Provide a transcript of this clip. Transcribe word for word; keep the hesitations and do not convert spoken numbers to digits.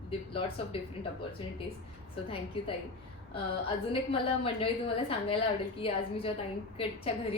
Lots of different opportunities. So thank you ताई. अ, अजून एक मला मंडळी तुम्हाला सांगायला आवडेल की आज मी ज्या ताईंकडच्या घरी.